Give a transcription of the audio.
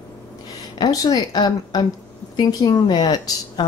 Actually, I'm thinking that